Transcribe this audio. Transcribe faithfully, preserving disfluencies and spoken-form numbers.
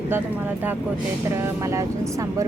सुद्धा तुम्हाला दाखवते. तर मला अजून सांबर.